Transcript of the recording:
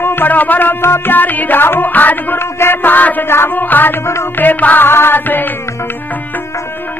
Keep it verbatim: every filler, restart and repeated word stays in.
बड़ो भरोसो प्यारी जाऊं आज गुरु के पास, जाऊं आज गुरु के पास।